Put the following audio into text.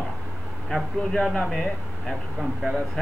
অ্যাপ্টোজা নামে একরকম প্যারাসাইট।